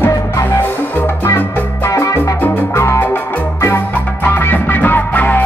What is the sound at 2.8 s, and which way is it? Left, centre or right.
Music, left.